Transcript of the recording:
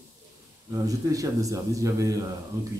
J'étais chef de service, j'avais un client.